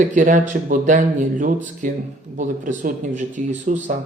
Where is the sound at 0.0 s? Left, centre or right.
Right.